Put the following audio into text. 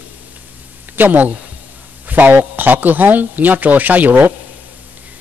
Cho một phào khó cứ hông nhớ cho sa Europe.